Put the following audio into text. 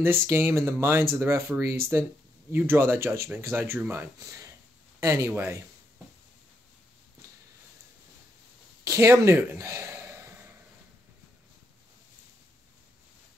This game in the minds of the referees, then you draw that judgment because I drew mine. Anyway, Cam Newton.